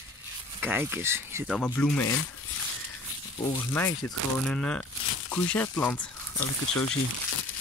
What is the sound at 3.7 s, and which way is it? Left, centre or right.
Speech, centre.